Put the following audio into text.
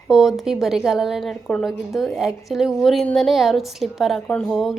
ಹೋದ್ವಿ. ಬರಿಗಾಲಲ್ಲೇ ನಡ್ಕೊಂಡು ಹೋಗಿದ್ದು. ಆ್ಯಕ್ಚುಲಿ ಊರಿಂದನೇ ಯಾರೂ ಸ್ಲಿಪ್ಪರ್ ಹಾಕೊಂಡು ಹೋಗಿ.